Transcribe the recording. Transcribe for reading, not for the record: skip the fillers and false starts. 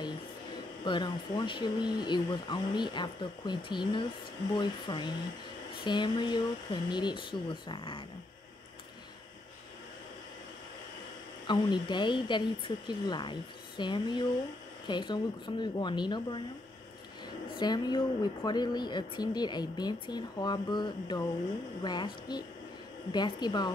But unfortunately, it was only after Quintina's boyfriend, Samuel, committed suicide. On the day that he took his life, Samuel, okay, so we going Nina Brown. Samuel reportedly attended a Benton Harbor Dole basketball.